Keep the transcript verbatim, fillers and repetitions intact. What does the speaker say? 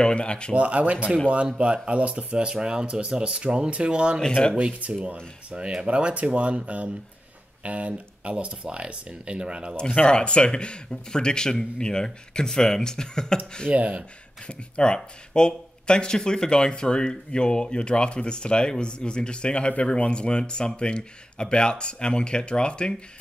Go in the actual. Well, I went two one, but I lost the first round, so it's not a strong two one. It's Yeah. a weak two one. So yeah, but I went two one, um, and I lost to Flyers in, in the round I lost. All right, so prediction, you know, confirmed. Yeah. All right. Well, thanks, Chifley, for going through your, your draft with us today. It was it was interesting. I hope everyone's learnt something about Amonkhet drafting.